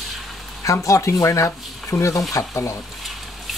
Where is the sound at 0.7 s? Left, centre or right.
Left.